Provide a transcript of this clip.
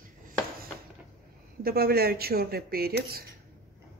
Добавляю черный перец.